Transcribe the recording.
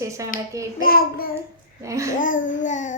വിശേഷങ്ങളൊക്കെ ആയിട്ട്.